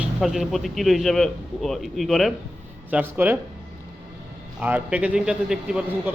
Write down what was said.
600 প্রতি কিলো হিসাবে করে চার্জ করে। আর প্যাকেজিংটাতে দেখতে পাচ্ছেন কত।